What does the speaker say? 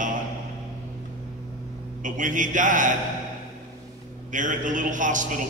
But when he died, there at the little hospital